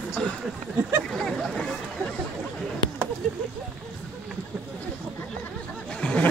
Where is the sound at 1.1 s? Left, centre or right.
Centre.